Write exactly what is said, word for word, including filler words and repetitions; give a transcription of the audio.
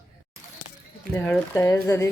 आपली हळद तयार झाली.